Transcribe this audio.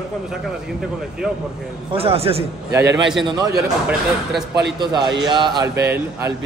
Cuando sacan la siguiente colección, porque... O sea, así, así. Y ayer me diciendo, no, yo le compré tres palitos ahí al Bel.